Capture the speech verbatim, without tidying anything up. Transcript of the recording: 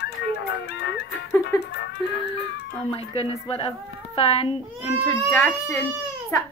Oh my goodness, what a fun introduction to